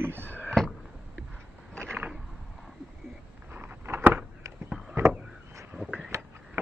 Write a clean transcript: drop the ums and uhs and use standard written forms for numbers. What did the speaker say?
Okay.